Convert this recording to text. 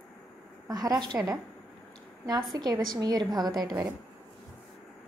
മഹാരാഷ്ട്രയിൽ നാസിക് ഏകദേശം ഈ ഒരു ഭാഗത്തായിട്ട് വരും.